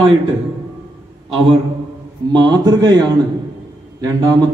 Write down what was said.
ആയിട്ട് അവർ മാതൃകയാണ്. രണ്ടാമത്തെ.